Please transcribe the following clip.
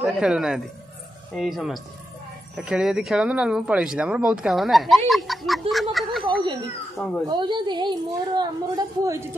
ଖେଳୁନାହାନ୍ତି ଏଇ ସମସ୍ତେ। ତ ଖେଳି ଯଦି ଖେଳନ୍ତୁ, ନହେଲେ ମୁଁ ପଳେଇବି ସିଧା, ଆମର ବହୁତ କାମ ନା। ଏଇ ରୁଦ୍ର ମତେ କଣ କହୁଛନ୍ତି? କଣ କହୁଛନ୍ତି? କହୁଛନ୍ତି, ହେଇ ମୋର ଆମର ଗୋଟେ ପୁଅ ହେଇଛି।